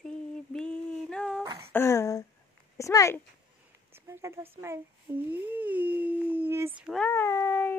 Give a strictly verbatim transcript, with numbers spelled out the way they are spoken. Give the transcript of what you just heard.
Si Bino. Uh, smile. Smile ka daw, smile. Yee, smile.